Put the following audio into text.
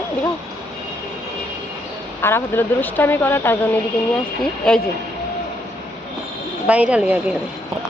আরাফাত দুষ্টামি করে, তার জন্য এদিকে নিয়ে আসছি। এই যে বাইরে লিয়া গিয়ে।